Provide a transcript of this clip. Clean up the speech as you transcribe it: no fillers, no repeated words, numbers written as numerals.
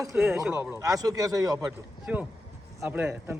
આ શું કહે છે એ ઓફર? શું આપણે તમે?